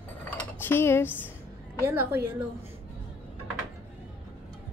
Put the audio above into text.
Cheers! Yellow ako, yellow.